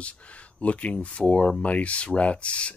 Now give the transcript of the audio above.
looking for mice, rats,